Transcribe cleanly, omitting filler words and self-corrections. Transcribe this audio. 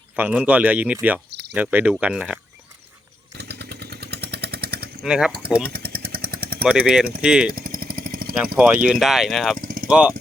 ฝั่งนู้นก็เหลืออีกนิดเดียว เดี๋ยวไปดูกันนะครับ นะครับผม บริเวณที่ ยังพอยืนได้นะครับ ก็